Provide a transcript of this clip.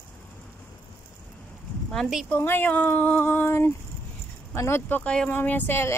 Monday po ngayon. Manood po kayo mamaya sa.